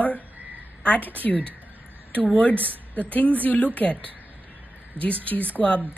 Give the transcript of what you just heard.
Attitude towards the things you look at. जिस चीज़ को आप